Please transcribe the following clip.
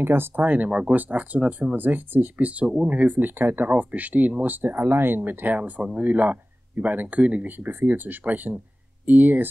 Gastein im August 1865 bis zur Unhöflichkeit darauf bestehen musste, allein mit Herrn von Müller über einen königlichen Befehl zu sprechen, ehe es